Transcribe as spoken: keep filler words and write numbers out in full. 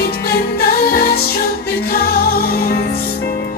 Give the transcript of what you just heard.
When the last trumpet calls.